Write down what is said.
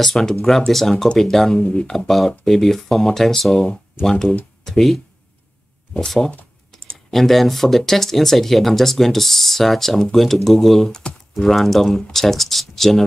Just want to grab this and copy it down about maybe 4 more times. So 1, 2, 3 or 4. And then for the text inside here, I'm just going to search, I'm going to Google random text.